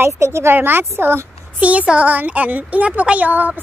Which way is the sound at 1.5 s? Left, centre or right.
Centre.